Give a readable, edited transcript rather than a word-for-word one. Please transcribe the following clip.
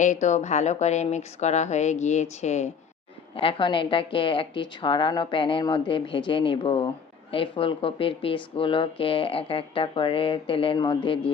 এই তো ভালো করে মিক্স করা হয়ে গিয়েছে। এখন এটাকে একটি ছড়ানো প্যানের মধ্যে ভেজে নেব। এই ফুলকপির পিসগুলোকে এক একটা করে তেলের মধ্যে দিয়ে।